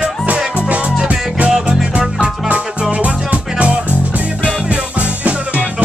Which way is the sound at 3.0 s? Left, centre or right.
Right.